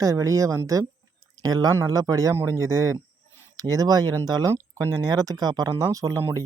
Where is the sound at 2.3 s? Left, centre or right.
Right.